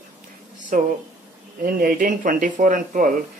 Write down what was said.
So in 1824 and 12,